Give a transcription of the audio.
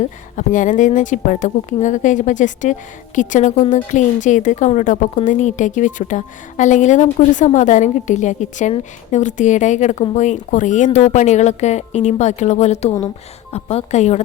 അപ്പം ഞാൻ എന്താ വെച്ചാൽ ഇപ്പോഴത്തെ കുക്കിങ്ങൊക്കെ കഴിഞ്ഞപ്പോൾ ജസ്റ്റ് കിച്ചണൊക്കെ ഒന്ന് ക്ലീൻ ചെയ്ത് കൗണ്ടർ ടോപ്പൊക്കെ ഒന്ന് നീറ്റാക്കി വെച്ചുട്ടാ. അല്ലെങ്കിൽ നമുക്കൊരു സമാധാനം കിട്ടില്ല. കിച്ചൺ വൃത്തികേടായി കിടക്കുമ്പോൾ കുറേ എന്തോ പണികളൊക്കെ ഇനിയും ബാക്കിയുള്ള പോലെ തോന്നും. അപ്പോൾ കൈയോടെ.